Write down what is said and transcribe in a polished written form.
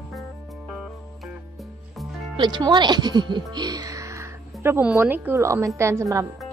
ភ្លេចឈ្មោះនេះ។ រូបមន្តនេះគឺល្អមែនតើសម្រាប់